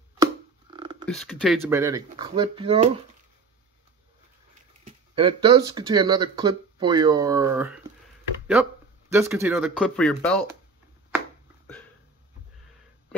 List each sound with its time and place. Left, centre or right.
1.0 s speech: centre; by 2.9 s right
4.8 s speech: centre
9.1 s speech: centre